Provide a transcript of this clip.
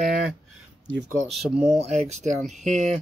You've got some more eggs down here.